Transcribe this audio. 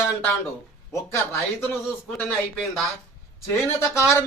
అంటాండు. ఒక్క రైతును చూసుకుంటేనే అయిపోయిందా? చేనేత.